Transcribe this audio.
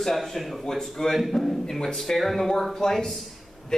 Perception of what's good and what's fair in the workplace.